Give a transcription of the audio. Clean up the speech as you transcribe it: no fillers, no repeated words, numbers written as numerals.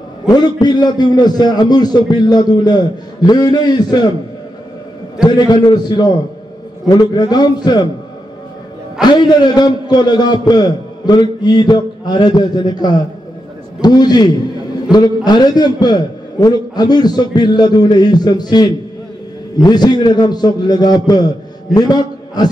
Ngoluk billa duné sé, amír sok billa duné, líné isém, jeneka nolu silo ngoluk régam sém, ainé régam ko légapé, noluk idok arédé jeneka duji, noluk arédémpé, ngoluk amír sok billa duné isém sin, Mising régam sok légapé, mimak